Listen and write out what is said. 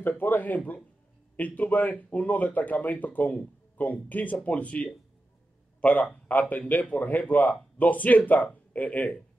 Por ejemplo, y tú ves unos destacamentos con 15 policías para atender, por ejemplo, a 200.